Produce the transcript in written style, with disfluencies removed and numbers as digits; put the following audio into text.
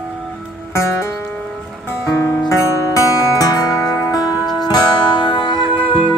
(no speech)